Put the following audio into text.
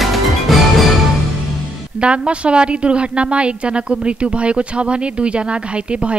दाङमा सवारी दुर्घटनामा एकजनाको मृत्यु भएको छ भने दुईजना घाइते भए।